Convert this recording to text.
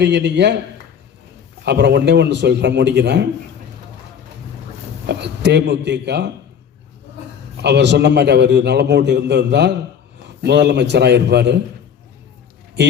நீங்கள் அப்புறம் ஒன்றே ஒன்று சொல்கிறேன், முடிக்கிறேன். தேமுதிக அவர் சொன்ன மாதிரி அவர் நலமோடு இருந்திருந்தால் முதலமைச்சராக இருப்பார்.